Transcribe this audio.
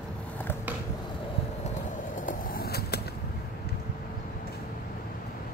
(no speech)